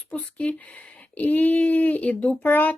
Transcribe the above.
Спуски. І Duprat.